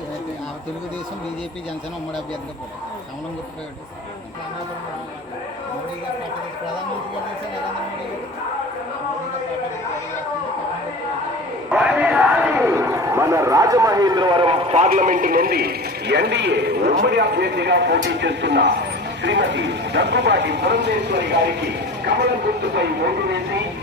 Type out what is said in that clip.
Telugu Desam, BJP, Janasena ఉమ్మడి అభ్యర్థిగా పోటీ. కమలం గుర్తుపై రంగాపురం గ్రామం. మోడీ గారి పార్టీ తెలుసు, ప్రధానమంత్రి గారు తెలుసా నరేంద్ర మోడీ గారు? మోడీ గారి పార్టీ పోటీ చేస్తుంది. కమలం గుర్తుపై. మన రాజమహేంద్రవరం పార్లమెంటు నుండి ఎన్డీఏ ఉమ్మడి అభ్యర్థిగా పోటీ చేస్తున్న శ్రీమతి దగ్గుబాటి పురంధేశ్వరి గారికి కమలం గుర్తుపై ఓటు వేసి.